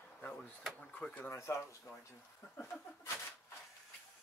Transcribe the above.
That went quicker than I thought it was going to.